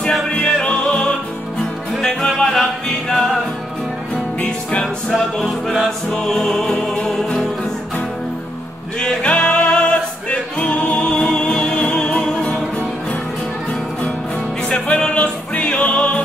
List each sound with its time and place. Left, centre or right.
0.3 s music: centre
4.4 s music: left
5.4 s music: centre
6.1 s music: centre
9.2 s music: left
14.7 s music: centre